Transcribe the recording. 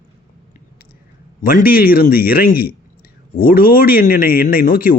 வண்டியில் இருந்து இறங்கி ஓடோடி என்னை நோக்கி.